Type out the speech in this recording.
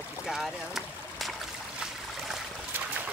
Cara.